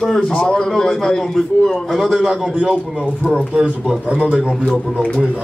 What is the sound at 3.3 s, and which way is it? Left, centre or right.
A man's voice, centre.